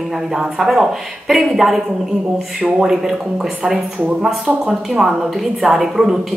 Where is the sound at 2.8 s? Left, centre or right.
Centre.